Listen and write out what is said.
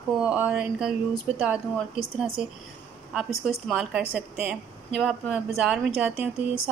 और इनका यूज़ बता दूं और किस तरह से आप इसको इस्तेमाल कर सकते हैं। जब आप बाज़ार में जाते हैं तो ये।